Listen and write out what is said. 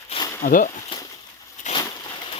เอาเถอะ